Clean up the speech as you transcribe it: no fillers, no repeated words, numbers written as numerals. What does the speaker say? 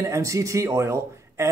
MCT oil.